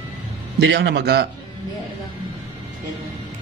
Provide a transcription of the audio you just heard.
Dili ang namaga. Hindi lang. Ganun.